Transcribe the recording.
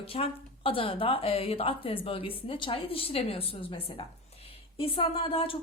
Adana'da ya da Akdeniz bölgesinde çay yetiştiremiyorsunuz mesela. İnsanlar daha çok